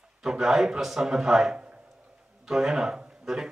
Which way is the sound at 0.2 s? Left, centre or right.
Centre.